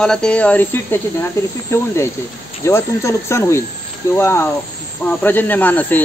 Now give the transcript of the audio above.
ते रिसीट त्याची देणार, ते रिसीट ठेवून द्यायचे. जेव्हा तुमचं नुकसान होईल किंवा पर्जन्यमान असेल.